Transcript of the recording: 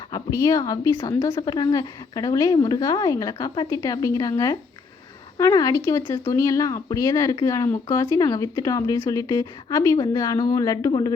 அப்படியே அபி சந்தோஷப்படுறாங்க. கடவுளே முருகா எங்களை காப்பாற்றிட்ட அப்படிங்கிறாங்க. ஆனால் அடுக்கி வச்ச துணியெல்லாம் அப்படியே தான் இருக்குது. ஆனால் முக்கால்வாசி நாங்கள் விற்றுட்டோம் அப்படின்னு சொல்லிட்டு அபி வந்து அணுவும் லட்டு கொண்டு.